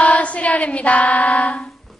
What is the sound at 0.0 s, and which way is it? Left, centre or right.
Female singing, left.